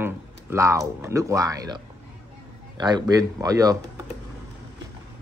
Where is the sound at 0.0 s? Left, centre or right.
Centre.